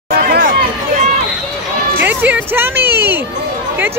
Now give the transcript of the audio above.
Get to your tummy. Get